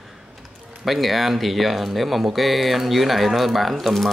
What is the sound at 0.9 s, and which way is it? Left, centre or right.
Speech, centre.